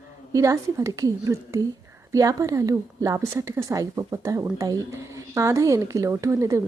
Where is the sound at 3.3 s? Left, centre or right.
Right.